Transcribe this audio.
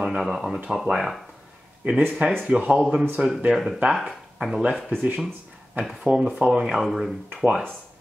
One another on the top layer. In this case, you'll hold them so that they're at the back and the left positions and perform the following algorithm twice.